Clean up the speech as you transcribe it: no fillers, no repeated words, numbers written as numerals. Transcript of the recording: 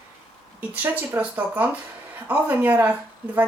I trzeci prostokąt o wymiarach